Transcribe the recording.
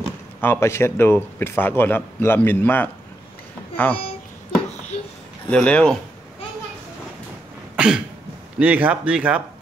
เอาไปเช็ดดูปิดฝาก่อนนะละหมิ่นมาก เอา เร็วๆ นี่ครับนี่ครับ